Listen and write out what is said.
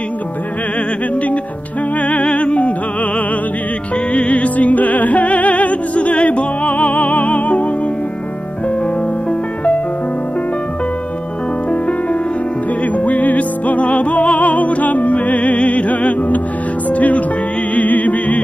Bending, tenderly kissing their heads they bow. They whisper about a maiden still dreaming.